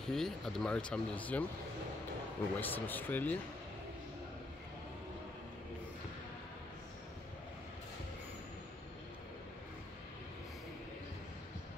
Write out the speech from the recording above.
Here at the Maritime Museum in Western Australia.